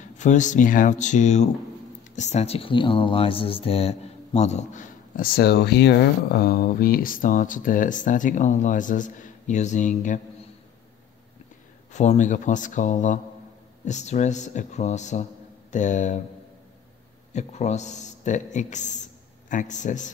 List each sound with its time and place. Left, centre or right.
0.0 s speech: left
11.9 s a man's voice: left
17.3 s a man's voice: left